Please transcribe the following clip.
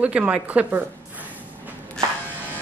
Look at my clipper.